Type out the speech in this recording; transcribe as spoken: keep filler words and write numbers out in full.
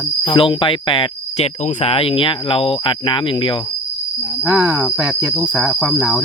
ลงไปแปดเจ็ดองศาอย่างเงี้ย เราอัดน้ำอย่างเดียว อ่าแปดเจ็ดองศาความหนาว